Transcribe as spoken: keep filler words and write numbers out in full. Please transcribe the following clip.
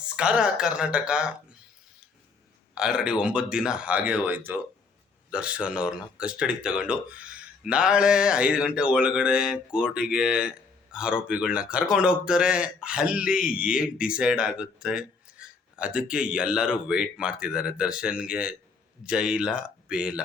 ನಮಸ್ಕಾರ ಕರ್ನಾಟಕ. ಆಲ್ರೆಡಿ ಒಂಬತ್ತು ದಿನ ಹಾಗೆ ಹೋಯ್ತು ದರ್ಶನ್ ಅವ್ರನ್ನ ಕಸ್ಟಡಿಗೆ ತಗೊಂಡು. ನಾಳೆ ಐದು ಗಂಟೆ ಒಳಗಡೆ ಕೋರ್ಟಿಗೆ ಆರೋಪಿಗಳನ್ನ ಕರ್ಕೊಂಡು ಹೋಗ್ತಾರೆ. ಅಲ್ಲಿ ಏನು ಡಿಸೈಡ್ ಆಗುತ್ತೆ ಅದಕ್ಕೆ ಎಲ್ಲರೂ ವೆಯ್ಟ್ ಮಾಡ್ತಿದ್ದಾರೆ. ದರ್ಶನ್ಗೆ ಜೈಲ ಬೇಲ.